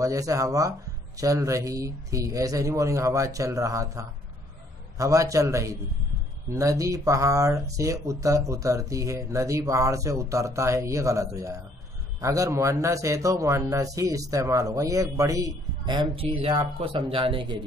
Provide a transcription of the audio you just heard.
जैसे हवा चल रही थी, ऐसे नहीं बोलेंगे हवा चल रहा था, हवा चल रही थी। नदी पहाड़ से उतरती है, नदी पहाड़ से उतरता है, ये गलत हो जाएगा। अगर मुअन्नस है तो मुअन्नस ही इस्तेमाल होगा। ये एक बड़ी अहम चीज़ है आपको समझाने के लिए।